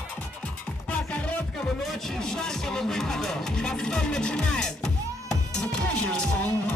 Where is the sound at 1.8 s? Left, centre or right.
Centre.